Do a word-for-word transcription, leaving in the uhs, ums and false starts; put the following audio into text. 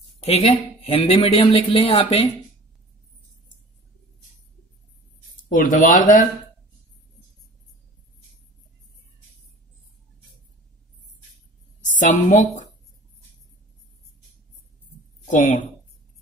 ठीक है, हिंदी मीडियम लिख लें यहाँ पे, ऊर्ध्वाधर सम्मुख कोण।